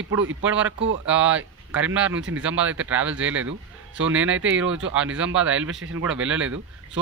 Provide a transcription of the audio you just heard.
ఇప్పటి వరకు కరీంనగర్ నుంచి నిజామాబాద్ అయితే ట్రావెల్ చేయలేదు. సో నేనైతే ఈరోజు ఆ నిజామాబాద్ రైల్వే స్టేషన్ కూడా వెళ్ళలేదు. సో